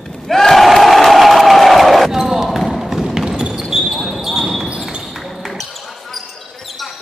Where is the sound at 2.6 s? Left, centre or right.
Centre.